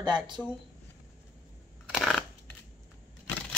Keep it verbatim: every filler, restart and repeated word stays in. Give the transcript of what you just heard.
That too.